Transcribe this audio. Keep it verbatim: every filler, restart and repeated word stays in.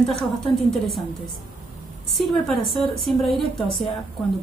Ventajas bastante interesantes. Sirve para hacer siembra directa, o sea, cuando